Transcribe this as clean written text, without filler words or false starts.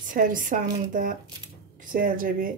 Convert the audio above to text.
Servis anında güzelce bir.